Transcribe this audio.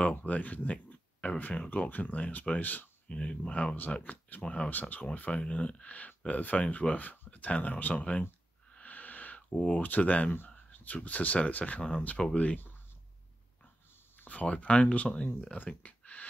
Well, they could nick everything I got, couldn't they, I suppose? You know, my haversack, it's my haversack's got my phone in it, but the phone's worth a tenner or something. Or to them, to sell it second hand, it's probably £5 or something, I think.